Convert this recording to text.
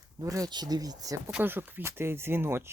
До речі, дивіться, покажу квіти дзвіночки.